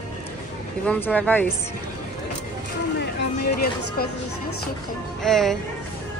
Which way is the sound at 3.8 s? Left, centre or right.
Left.